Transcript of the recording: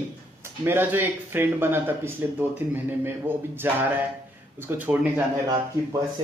मेरा जो एक फ्रेंड बना था पिछले 2-3 महीने में, वो अभी जा रहा है, उसको छोड़ने जाना है, रात की बस है।